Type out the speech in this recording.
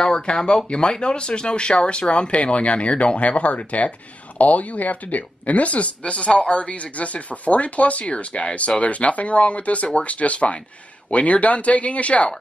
Shower combo. You might notice there's no shower surround paneling on here. Don't have a heart attack. All you have to do, and this is how RVs existed for 40 plus years, guys, so there's nothing wrong with this. It works just fine. When you're done taking a shower,